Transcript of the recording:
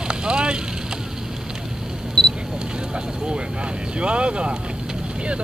はい。そうやな、じわが。